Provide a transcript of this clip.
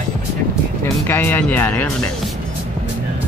Những cái nhà này rất là đẹp.